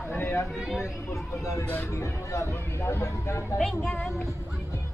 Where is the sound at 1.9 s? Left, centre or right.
Left.